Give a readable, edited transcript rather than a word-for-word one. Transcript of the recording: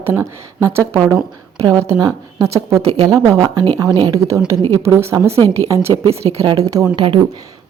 నచ్చకపోవడం, ప్రవర్తన నచ్చకపోతే ఎలా బావా అని అవని అడుగుతూ ఉంటుంది. ఇప్పుడు సమస్య ఏంటి అని చెప్పి శ్రీకర్ అడుగుతూ ఉంటాడు.